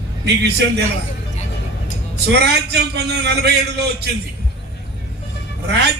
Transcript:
మీకు విషయం తెలియాలి. స్వరాజ్యం 1947లో వచ్చింది.